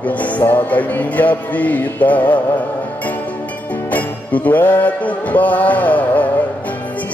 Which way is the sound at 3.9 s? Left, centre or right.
Left.